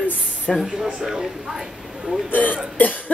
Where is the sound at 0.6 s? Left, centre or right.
Right.